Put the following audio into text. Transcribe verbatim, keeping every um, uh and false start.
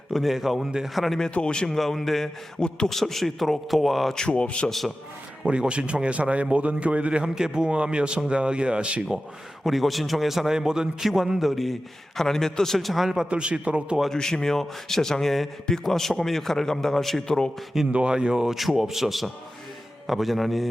은혜 가운데, 하나님의 도우심 가운데 우뚝 설 수 있도록 도와주옵소서. 우리 고신총회 산하의 모든 교회들이 함께 부흥하며 성장하게 하시고, 우리 고신총회 산하의 모든 기관들이 하나님의 뜻을 잘 받들 수 있도록 도와주시며 세상의 빛과 소금의 역할을 감당할 수 있도록 인도하여 주옵소서. 아버지 하나님.